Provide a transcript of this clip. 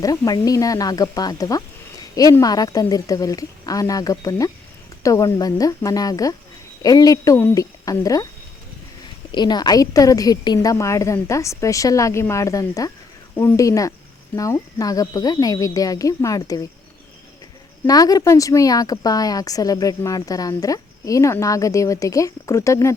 ಅಂದ್ರೆ ಮಣ್ಣಿನ ನಾಗಪ್ಪ ಅಥವಾ ಏನು ಮಾರಾಕ ತಂದಿರ್ತೇವಲ್ರಿ, ಆ ನಾಗಪ್ಪನ ತೊಗೊಂಡು ಬಂದು ಮನ್ಯಾಗ ಎಳ್ಳಿಟ್ಟು ಉಂಡೆ, ಅಂದ್ರೆ ಏನು 5 ಥರದ ಹಿಟ್ಟಿಂದ ಮಾಡಿದಂಥ ಸ್ಪೆಷಲ್ಲಾಗಿ ಮಾಡಿದಂಥ ಉಂಡಿನ ನಾವು ನಾಗಪ್ಪಗೆ ನೈವೇದ್ಯ ಆಗಿ ಮಾಡ್ತೀವಿ. ನಾಗರ ಪಂಚಮಿ ಯಾಕಪ್ಪ ಯಾಕೆ ಸೆಲೆಬ್ರೇಟ್ ಮಾಡ್ತಾರೆ ಅಂದ್ರೆ ಏನೋ ನಾಗದೇವತೆಗೆ ಕೃತಜ್ಞತೆ.